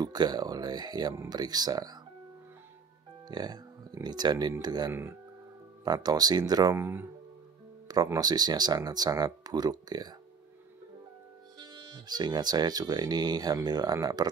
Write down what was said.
Juga oleh yang memeriksa. Ya, ini janin dengan Patau syndrome, prognosisnya sangat-sangat buruk ya. Seingat saya juga ini hamil anak.